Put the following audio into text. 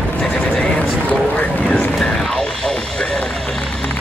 Dance floor is now open.